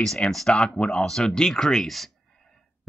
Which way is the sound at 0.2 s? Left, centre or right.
Left.